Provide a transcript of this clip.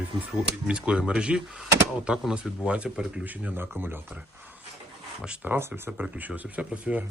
Від міської мережі. А отак у нас відбувається переключення на акумулятори. Бачите, раз, і все переключилося. Все працює.